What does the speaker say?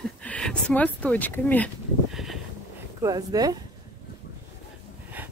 С мосточками. Класс, да?